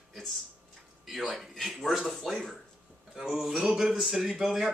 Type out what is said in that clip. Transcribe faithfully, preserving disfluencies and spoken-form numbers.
It's, you're like, hey, where's the flavor? A little bit of acidity building up.